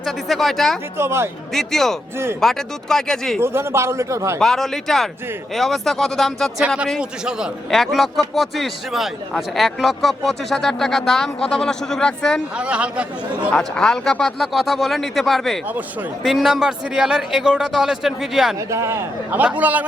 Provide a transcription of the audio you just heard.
বাচ্চা দিছে কয়টা? দ্বিতীয় ভাই। দ্বিতীয়। জি। বাটে দুধ কয় কেজি? দুধ 12 লিটার ভাই। 12 লিটার। জি। এই অবস্থা কত দাম চাচ্ছেন আপনি? 1,25,000। 1,25,000। জি ভাই। আচ্ছা, 1,25,000 টাকা দাম। কথা বলার সুযোগ রাখছেন? আর হালকা সুযোগ হবে। আচ্ছা, হালকা পাতলা কথা বলে নিতে পারবে। অবশ্যই। 3 নাম্বার সিরিয়ালের এগারোটা তো হলস্টেন ফিজিয়ান। হ্যাঁ, আবার বলা লাগবে।